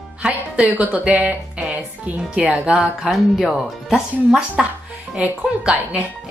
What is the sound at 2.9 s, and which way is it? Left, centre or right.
Speech, centre.